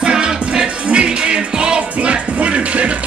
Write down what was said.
Time catch me in all black with a